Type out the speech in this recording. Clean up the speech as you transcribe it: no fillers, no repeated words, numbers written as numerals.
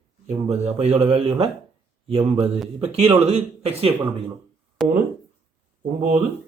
80. அப்போ இதோட வேல்யூனா 80. இப்போ கீழே உள்ளதுக்கு ஹெச்சிஎஃப் கண்டுபிடிக்கணும். 3 9.